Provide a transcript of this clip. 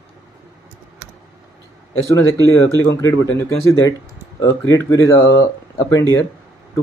As soon as I click on create button, you can see that create query is append here. To